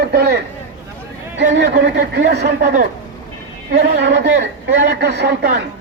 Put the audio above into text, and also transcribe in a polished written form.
দলের কেন্দ্রীয় কমিটির ক্রীড়া সম্পাদক এবং আমাদের এলাকার সন্তান।